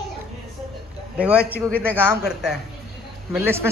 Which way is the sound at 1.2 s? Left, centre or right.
Centre.